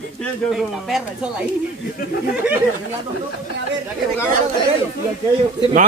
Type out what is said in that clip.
Está perro el sol ahí.